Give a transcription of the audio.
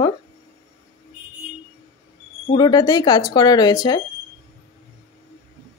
পুরোটাতেই কাজ করা রয়েছে।